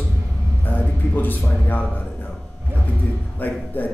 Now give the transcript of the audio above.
I think people are just finding out about it now. I think like that.